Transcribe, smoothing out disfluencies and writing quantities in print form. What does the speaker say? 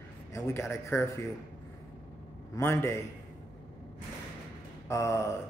And we got a curfew Monday.